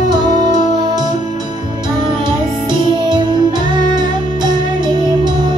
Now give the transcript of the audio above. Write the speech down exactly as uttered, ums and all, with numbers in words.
Pasimba kanimo.